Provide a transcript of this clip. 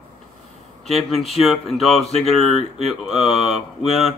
Championship and Dolph Ziggler win.